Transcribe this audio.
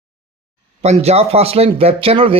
Punjab fast line web channel.